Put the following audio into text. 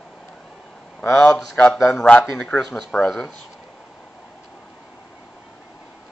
Well, just got done wrapping the Christmas presents.